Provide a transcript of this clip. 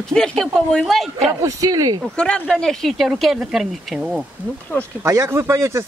Свечки в кого маєте? Пропустили. В храм занесите, руки накормите. О. Ну, трошки. А як вы поете?